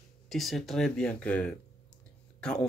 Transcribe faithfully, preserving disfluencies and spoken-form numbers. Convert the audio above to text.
Tu sais très bien que quand on